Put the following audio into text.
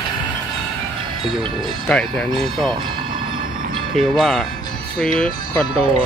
อยู่ใกล้แถวนี้ก็ ถือว่าซื้อคอนโด